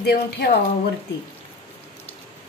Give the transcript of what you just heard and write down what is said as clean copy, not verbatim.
देऊन ठेवावा वरती.